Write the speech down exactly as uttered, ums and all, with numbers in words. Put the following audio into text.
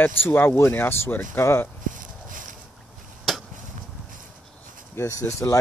That too, I wouldn't. I swear to God. Yes, it's the life.